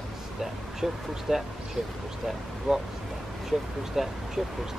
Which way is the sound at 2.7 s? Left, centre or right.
Centre.